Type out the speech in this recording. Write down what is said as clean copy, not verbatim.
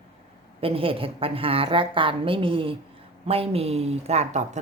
เป็นเหตุแห่งปัญหาและการไม่มีการตอบส